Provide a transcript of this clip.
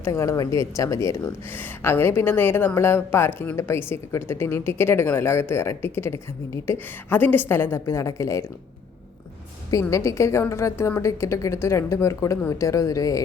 എങ്ങാനും വണ്ടി വെച്ചാൽ മതിയായിരുന്നു. അങ്ങനെ പിന്നെ നേരെ നമ്മൾ പാർക്കിങ്ങിന്റെ പൈസയൊക്കെ കൊടുത്തിട്ട് ഇനി ടിക്കറ്റ് എടുക്കണമല്ലോ അകത്ത് കയറാൻ. ടിക്കറ്റ് എടുക്കാൻ വേണ്ടിയിട്ട് അതിന്റെ സ്ഥലം തപ്പി നടക്കലായിരുന്നു. പിന്നെ ടിക്കറ്റ് കൗണ്ടറിലെത്തി നമ്മൾ ടിക്കറ്റൊക്കെ എടുത്ത് 2 പേർക്കൂടെ 160 രൂപയായി.